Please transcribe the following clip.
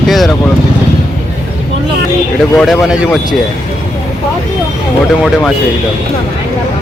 ते जरा कोळंबीची. इकडे गोड्या पाण्याची मच्छी आहे, मोठे मोठे मासे एकदम.